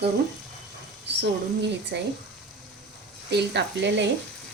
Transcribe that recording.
करून सोडून घ्यायचं आहे. तेल तापलेलं आहे.